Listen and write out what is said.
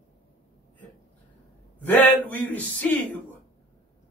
Then we receive.